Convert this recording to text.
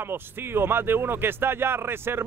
Vamos, tío, más de uno que está ya reservado.